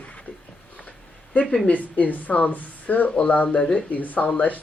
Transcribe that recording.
Hepimiz insansı olanları insanlaştırmalıyız.